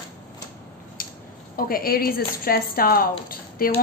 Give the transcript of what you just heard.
Okay, Aries is stressed out. They